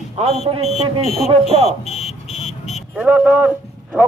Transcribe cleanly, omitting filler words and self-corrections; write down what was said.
আন্তরিক প্রীতি শুভেচ্ছা। এলাকার।